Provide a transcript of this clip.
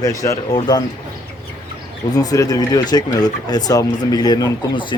Arkadaşlar, oradan uzun süredir video çekmiyorduk. Hesabımızın bilgilerini unuttuğumuz için.